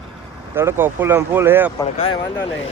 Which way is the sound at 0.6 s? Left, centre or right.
Centre.